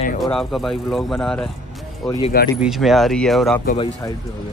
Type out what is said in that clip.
और आपका भाई व्लॉग बना रहा है और ये गाड़ी बीच में आ रही है और आपका भाई साइड पे हो गया।